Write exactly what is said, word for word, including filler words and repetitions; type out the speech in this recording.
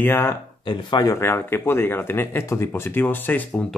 El fallo real que puede llegar a tener estos dispositivos seis punto.